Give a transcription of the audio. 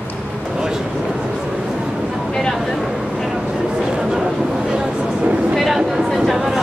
Xêr hatin. Xêr hatin.